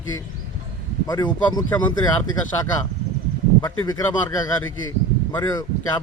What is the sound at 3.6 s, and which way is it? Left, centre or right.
Speech, centre.